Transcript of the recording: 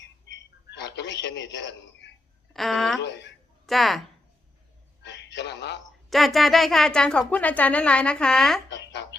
อาจจะไม่แค่นี้จะอัน อ่า ด้วย จ้า แค่นั้นเนาะ จ้าจ้าได้ค่ะอาจารย์ขอบคุณอาจารย์หลายๆนะคะ ครับครับ